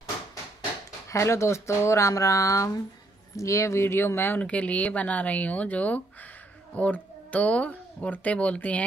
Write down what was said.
Hello दोस्तों, राम राम। ये video मैं उनके लिए बना रही हूँ जो औरतें बोलती हैं।